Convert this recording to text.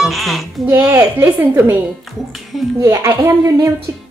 Okay. Yes, listen to me. Okay. Yeah, I am your new.